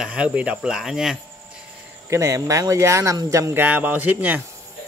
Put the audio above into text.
Hơi bị độc lạ nha. Cái này em bán với giá 500k bao ship nha.